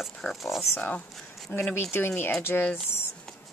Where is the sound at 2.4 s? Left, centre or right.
Left.